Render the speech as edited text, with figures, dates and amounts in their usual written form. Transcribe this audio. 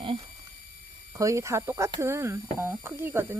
거의 다 똑같은 크기거든요.